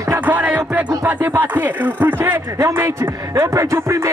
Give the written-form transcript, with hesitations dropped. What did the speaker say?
Que agora eu pego pra debater, porque realmente eu perdi o primeiro.